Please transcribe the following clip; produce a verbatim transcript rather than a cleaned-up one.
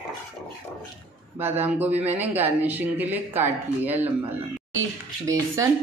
बादाम को भी मैंने गार्निशिंग के लिए काट लिया है लंबा लंबा। बेसन।